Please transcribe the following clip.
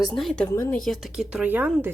Ви знаєте, в мене є такі троянди.